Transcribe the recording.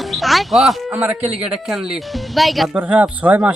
ক আমার কেলিগেটা কেনলি? মাতবর সাহেব, 6 মাস।